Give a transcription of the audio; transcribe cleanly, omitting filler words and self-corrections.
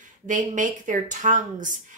They make their tongues